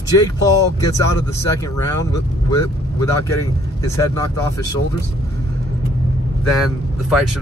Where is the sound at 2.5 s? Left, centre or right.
Centre.